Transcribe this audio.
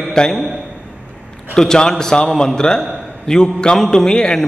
Time to chant Sama mantra. You come to me and